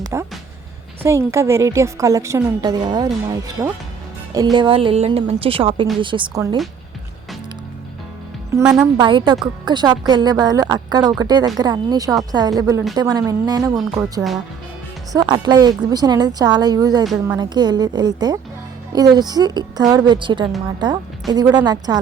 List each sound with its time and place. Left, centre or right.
0.0 s music: centre
1.0 s a woman's voice: centre
8.5 s a woman's voice: centre
9.0 s speech: centre